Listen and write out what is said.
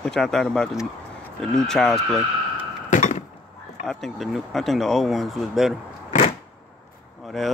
Which I thought about the new Child's Play. I think the old ones was better. All that.